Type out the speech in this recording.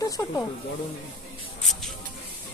ছোট। বড়।